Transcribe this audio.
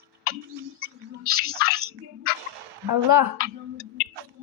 Allah.